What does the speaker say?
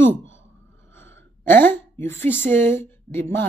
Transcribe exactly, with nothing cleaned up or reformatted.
You, eh? You feel say the man.